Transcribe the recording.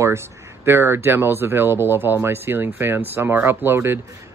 Course, there are demos available of all my ceiling fans. Some are uploaded.